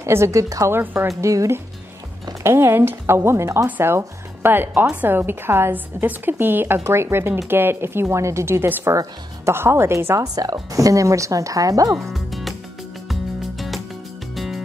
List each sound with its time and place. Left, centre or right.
0.0 s a woman's voice: right
10.2 s speech: right
12.0 s music: centre